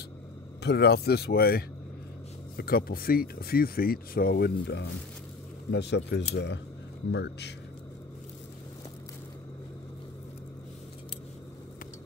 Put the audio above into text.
Put it out this way a couple feet, a few feet, so I wouldn't mess up his merch.